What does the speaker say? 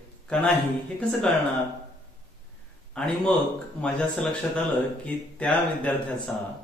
का नाही हे कसं कळणार? आणि मग माझ्या असं लक्षात आलं की त्या विद्यार्थ्याचा